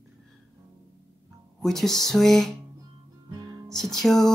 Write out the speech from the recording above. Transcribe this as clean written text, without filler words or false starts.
Oui, tu suis, si tu.